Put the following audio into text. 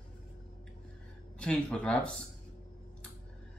Change my gloves.